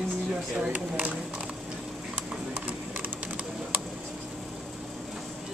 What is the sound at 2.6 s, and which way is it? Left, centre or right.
Typing, right.